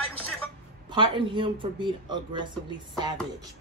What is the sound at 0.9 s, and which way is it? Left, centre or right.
A woman's voice, centre.